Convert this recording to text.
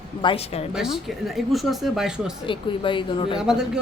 22 carat. 22, 21ও আছে, 22ও আছে। 21 22 দুটোটাই। আমাদেরকে।